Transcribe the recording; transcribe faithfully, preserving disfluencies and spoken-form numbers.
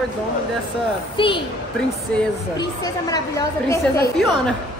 Mordomo dessa Sim. princesa. Princesa maravilhosa, Princesa perfeita. Fiona.